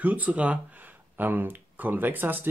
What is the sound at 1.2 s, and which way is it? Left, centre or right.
Speech, right.